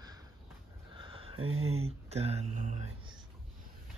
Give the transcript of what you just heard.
Eita, nós.